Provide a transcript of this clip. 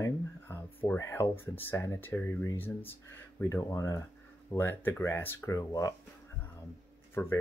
For health and sanitary reasons, we don't want to let the grass grow up for